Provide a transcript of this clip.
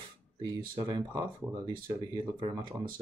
The surveying path, although these two over here look very much on the